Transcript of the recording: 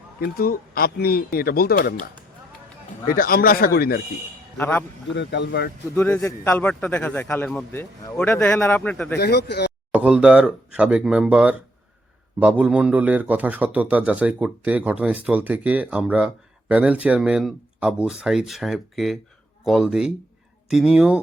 কিন্তু আপনি এটা বলতে পারেন না, এটা আমরা আশা করি না আর কি। আর দূরের কালভার্ট, দূরে যে কালভার্টটা দেখা যায় খালের মধ্যে, ওটা দেখেন আর আপনারটা দেখেন। যাই হোক, দখলদার সাবেক মেম্বার বাবুল মণ্ডলের কথা সত্যতা যাচাই করতে ঘটনাস্থল থেকে আমরা প্যানেল চেয়ারম্যান আবু সাইদ সাহেবকে কল দিই। তিনিও।